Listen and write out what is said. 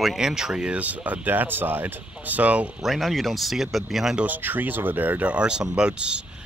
Entry is at that side. So right now you don't see it, but behind those trees over there, there are some boats.